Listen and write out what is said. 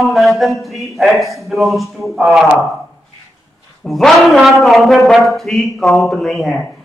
Less than 3 x belongs to R। 1 यहां count है but 3 count नहीं है।